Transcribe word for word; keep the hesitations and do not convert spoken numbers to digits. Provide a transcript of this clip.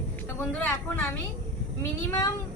তো বন্ধুরা, এখন আমি মিনিমাম।